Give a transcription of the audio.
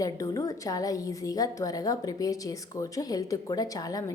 లడ్డూలు చాలా ఈజీగా త్వరగా ప్రిపేర్ చేసుకోవచ్చు. హెల్త్కి కూడా చాలా.